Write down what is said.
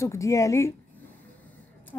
توك ديالي.